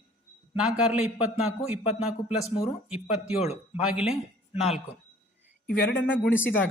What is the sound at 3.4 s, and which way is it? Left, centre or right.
Speech, left.